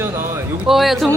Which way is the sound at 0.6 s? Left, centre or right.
Centre.